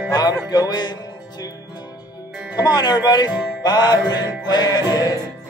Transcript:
I'm going to... Come on, everybody. Vibrant Planet.